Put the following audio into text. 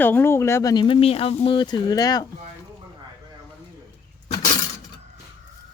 สองลูกแล้วบัดนี้ไม่มีเอามือถือแล้ว ลายนู้นมันหายไปเอามันนี่เลย